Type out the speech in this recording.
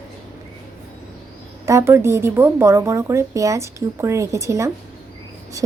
তারপর দিয়ে দিব বড় বড় করে পেঁয়াজ কিউব করে রেখেছিলাম।